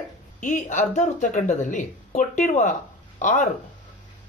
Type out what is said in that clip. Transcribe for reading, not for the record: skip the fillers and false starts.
ಈ ಅರ್ಧ ವೃತ್ತಖಂಡದಲ್ಲಿ ಕೊಟ್ಟಿರುವ ಆರ್.